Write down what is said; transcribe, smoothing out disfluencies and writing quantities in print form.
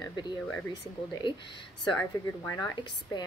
A video every single day, so I figured why not expand.